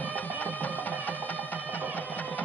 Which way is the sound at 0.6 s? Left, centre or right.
Left.